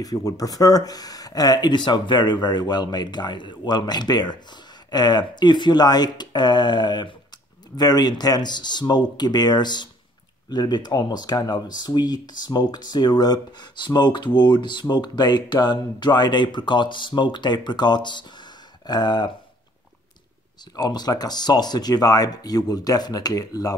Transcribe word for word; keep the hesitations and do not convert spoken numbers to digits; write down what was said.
If you would prefer. Uh, it is a very, very well-made guy, well-made beer. Uh, if you like uh, very intense smoky beers, a little bit almost kind of sweet smoked syrup, smoked wood, smoked bacon, dried apricots, smoked apricots, uh, almost like a sausagey vibe, you will definitely love.